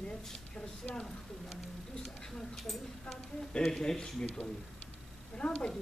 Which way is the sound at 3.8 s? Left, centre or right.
Centre.